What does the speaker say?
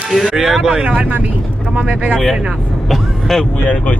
We are going. Grabarme a mí, cómo me pega el frenazo. We are going.